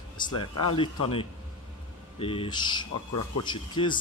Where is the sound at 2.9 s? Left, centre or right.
Left.